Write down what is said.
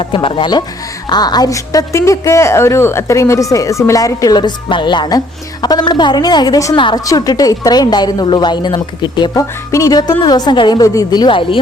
സത്യം പറഞ്ഞാൽ അരിഷ്ടത്തിന്റെയൊക്കെ ഒരു അത്രയും ഒരു സിമിലാരിറ്റി ഉള്ളൊരു സ്മെല്ലാണ്. അപ്പോൾ നമ്മൾ ഭരണി ഏകദേശം നിറച്ചു വിട്ടിട്ട് ഇത്രയേ ഉണ്ടായിരുന്നുള്ളൂ വൈന് നമുക്ക് കിട്ടിയപ്പോൾ. പിന്നെ 21 ദിവസം കഴിയുമ്പോൾ ഇത് ഇതിലും അലിയും.